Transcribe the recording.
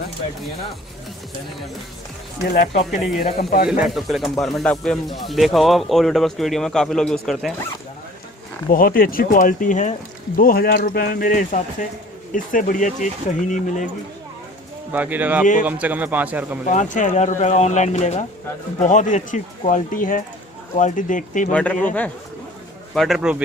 ये लैपटॉप के लिए ये रहा कंपार्टमेंट। ये लैपटॉप के लिए कंपार्टमेंट आपके देखा होगा और यूट्यूबर्स की वीडियो में काफ़ी लोग यूज़ करते हैं। बहुत ही अच्छी क्वालिटी है। 2000 रुपये में मेरे हिसाब से इससे बढ़िया चीज़ कहीं नहीं मिलेगी। बाकी जगह आपको कम से कम 5000 का मिलेगा, 5-6 हज़ार रुपये का ऑनलाइन मिलेगा। बहुत ही अच्छी क्वालिटी है, क्वालिटी देखते ही वाटर प्रूफ है, वाटर प्रूफ।